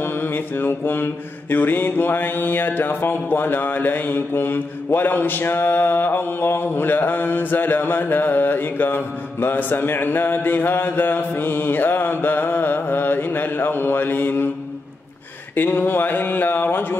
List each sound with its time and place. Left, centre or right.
0.0 s mantra: left
15.5 s mantra: left